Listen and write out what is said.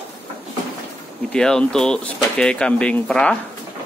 Ideal untuk sebagai kambing perah.